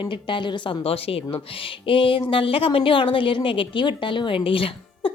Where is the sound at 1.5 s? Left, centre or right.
Left.